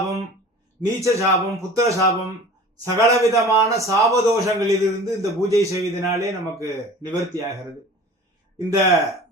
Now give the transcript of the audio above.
நீச்ச சாபம், புத்திர சாபம், சகலவிதமான சாபதோஷங்களிலிருந்து இந்த பூஜை செய்வதனாலே நமக்கு நிவர்த்தி ஆகிறது. இந்த